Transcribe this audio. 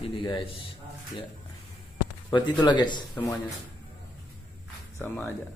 Ini guys, ya. Seperti itulah guys semuanya. Sama aja.